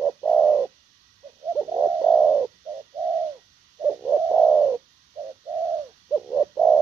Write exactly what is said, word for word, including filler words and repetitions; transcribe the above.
(no speech)